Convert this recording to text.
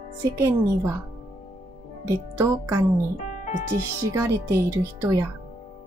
世間には劣等感に打ちひしがれている人や。